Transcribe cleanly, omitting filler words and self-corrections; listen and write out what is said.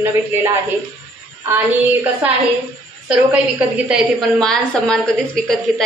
भेटलेला आहे. आणि कसं आहे, सर्व काही विकत घेता येते पण मान सन्मान कधीच विकत घेता.